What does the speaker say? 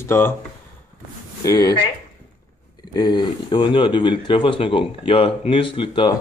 Jag undrar om du vill träffas någon gång. Jag nyss slutat.